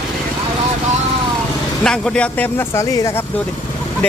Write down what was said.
นั่งคนเดียวเต็มนะสาลี่นะครับ ดูดิ